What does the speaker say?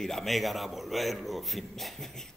Ir a Mégara, volverlo, en fin.